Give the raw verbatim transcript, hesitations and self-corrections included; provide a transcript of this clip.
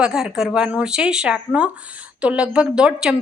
વઘાર કરવાનો છે શાકનો. તો લગભગ દોઢ ચમચી.